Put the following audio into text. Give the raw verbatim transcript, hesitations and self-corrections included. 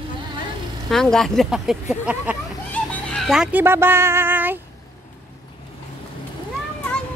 Ah, nggak ada. Zaki, bye-bye.